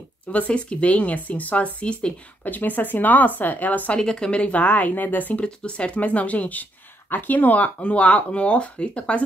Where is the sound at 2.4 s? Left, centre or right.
Left.